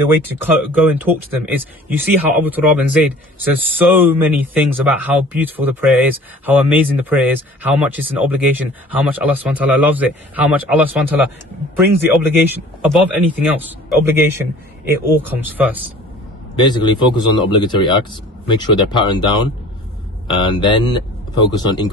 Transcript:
The way to go and talk to them is, you see how Abu Turaab and Zayd says so many things about how beautiful the prayer is, how amazing the prayer is, how much it's an obligation, how much Allah subhanahu wa ta'ala loves it, how much Allah subhanahu wa ta'ala brings the obligation above anything else. Obligation, it all comes first. Basically, focus on the obligatory acts, make sure they're patterned down, and then focus on